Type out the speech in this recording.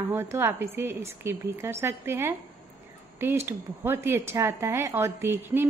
हो तो आप इसे स्किप भी कर सकते हैं। टेस्ट बहुत ही अच्छा आता है और देखने।